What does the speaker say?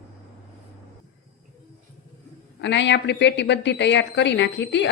અને અહીંયા આપણી પેટી બધી તૈયાર કરી નાખી હતી.